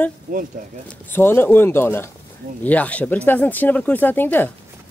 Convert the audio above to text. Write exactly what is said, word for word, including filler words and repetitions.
O'nta aka. Soni o'n dona. Yaxshi. Bir ikkitasini tishini bir ko'rsating-da.